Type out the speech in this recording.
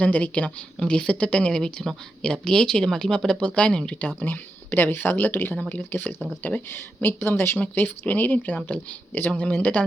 சுதந்திரிக்கணும், உம்முடைய சித்தத்தை நிறைவேற்றணும். இதை அப்படியே செய்து மகிமைப்பட பொருட்காய் நன்றி தகப்பனே. பிதாவே, சகல துதி கன மகிமைக்கு செலுத்துங்க கர்த்தாவே. மீட்பரும் ரட்சகருமாகிய இயேசு கிறிஸ்துவின் நாமத்தில். எந்த.